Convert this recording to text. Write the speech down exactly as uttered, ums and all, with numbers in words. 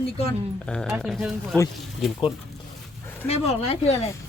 นี่ก่อน เออ ไปขึ้นเทิงพุ่น อุ้ยยืนก้น แม่บอกหลายเทื่อเลย